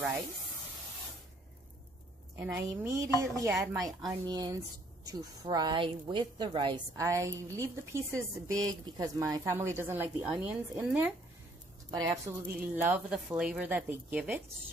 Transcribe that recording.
Rice. And I immediately add my onions to fry with the rice. I leave the pieces big because my family doesn't like the onions in there, but I absolutely love the flavor that they give it.